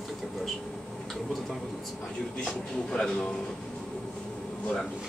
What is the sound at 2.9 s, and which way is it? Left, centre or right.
Speech, centre.